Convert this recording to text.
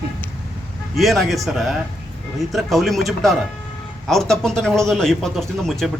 ಏನಾಗೈತೆ ಸರ, ರೈತರ ಕೌಲಿ ಮುಚ್ಚಿಬಿಟ್ಟಾರ. ಅವ್ರು ತಪ್ಪಂತಾನೆ ಹೇಳೋದಿಲ್ಲ, 20 ವರ್ಷದಿಂದ ಮುಚ್ಚೆ.